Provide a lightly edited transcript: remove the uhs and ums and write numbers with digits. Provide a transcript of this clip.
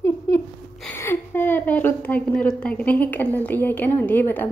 ኧረ ሩታ ግን ይሄ ቀላል ጥያቄ ነው እንዴ? በጣም።